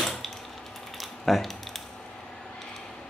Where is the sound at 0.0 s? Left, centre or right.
Centre.